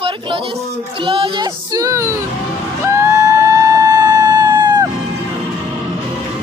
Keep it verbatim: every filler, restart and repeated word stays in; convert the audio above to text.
Close close.